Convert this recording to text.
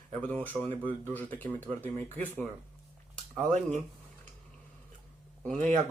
Я подумав, що вони будуть дуже такими твердими і кислими. Але ні. Вони як